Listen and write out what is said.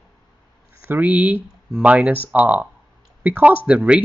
3 minus r. Because the radius